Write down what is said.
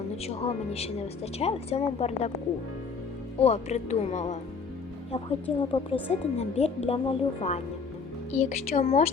Ну чого мені ще не вистачає в цьому бардаку? О, придумала. Я б хотіла попросити набір для малювання. І якщо можна.